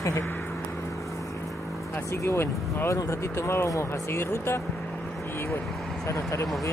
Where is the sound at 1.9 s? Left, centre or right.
Left.